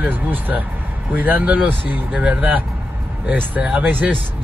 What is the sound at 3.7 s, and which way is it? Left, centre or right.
Speech, right.